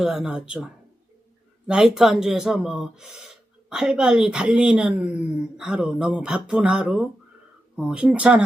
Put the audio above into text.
나왔죠. 나이트 완주에서 뭐 활발히 달리는 하루, 너무 바쁜 하루, 힘찬.